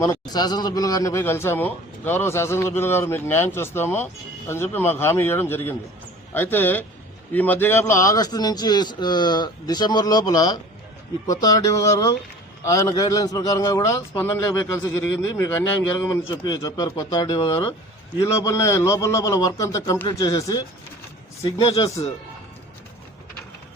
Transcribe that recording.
మన శాసనసభ్యులు గారిని పోయి కలిసాము. గౌరవ శాసనసభ్యులు గారు మీకు న్యాయం చేస్తాము అని చెప్పి మాకు హామీ ఇవ్వడం జరిగింది. అయితే ఈ మధ్య గ్యాప్లో ఆగస్టు నుంచి డిసెంబర్ లోపల ఈ కొత్త ఆర్డీఓ గారు ఆయన గైడ్ లైన్స్ ప్రకారంగా కూడా స్పందనలో పోయి కలిసి జరిగింది. మీకు అన్యాయం జరగమని చెప్పారు కొత్త ఆర్డీఓ గారు. ఈ లోపలనే లోపల లోపల వర్క్ అంతా కంప్లీట్ చేసేసి సిగ్నేచర్స్.